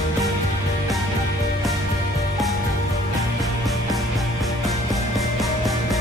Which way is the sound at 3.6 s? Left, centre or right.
Centre.